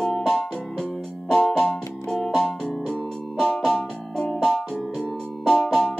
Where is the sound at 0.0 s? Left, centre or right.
Centre.